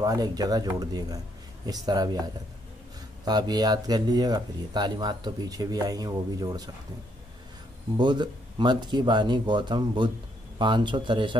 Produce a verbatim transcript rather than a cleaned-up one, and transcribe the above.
सवाल एक जगह जोड़ दिए गए, इस तरह भी आ जाता है। तो आप ये याद कर लीजिएगा। फिर ये तालीमात तो पीछे भी आई हैं, वो भी जोड़ सकते हैं। बुद्ध मत की बानी गौतम बुद्ध पाँच सौ तिरसठ।